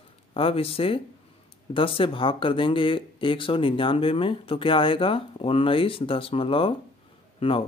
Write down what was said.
अब इससे 10 से भाग कर देंगे 199 में, तो क्या आएगा 19.9।